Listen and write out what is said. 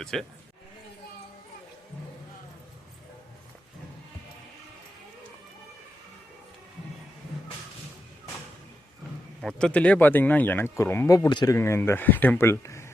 மொத்தத்திலே பார்த்தீங்கன்னா எனக்கு ரொம்ப பிடிச்சிருக்குங்க இந்த டெம்பிள்.